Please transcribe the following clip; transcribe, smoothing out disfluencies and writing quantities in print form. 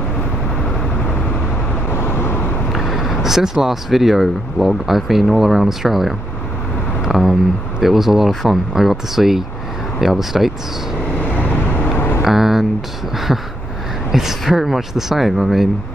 Since the last video log, I've been all around Australia. It was a lot of fun. I got to see the other states, and it's very much the same. I mean,